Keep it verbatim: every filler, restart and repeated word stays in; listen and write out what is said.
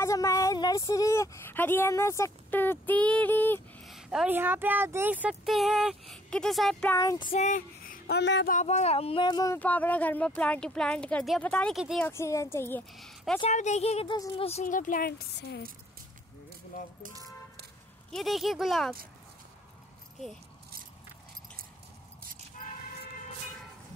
आज हमारे nursery Haryana sector तीन और यहाँ पे आप देख सकते हैं कितने सारे प्लांट्स हैं। और मेरे पापा मेरे मम्मी पापा ने घर में प्लांट ही प्लांट कर दिया, पता नहीं कितनी ऑक्सीजन चाहिए। वैसे आप देखिए कितने सुंदर सुंदर प्लांट्स हैं। ये देखिए गुलाब के।